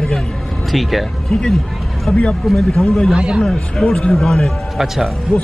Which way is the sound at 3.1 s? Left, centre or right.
Centre.